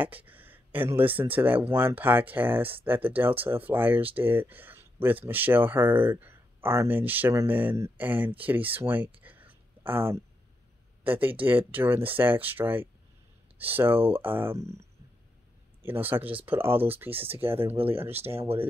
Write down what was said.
And listen to that one podcast that the Delta Flyers did with Michelle Hurd, Armin Shimerman, and Kitty Swink, that they did during the SAG strike. So, you know, so I can just put all those pieces together and really understand what it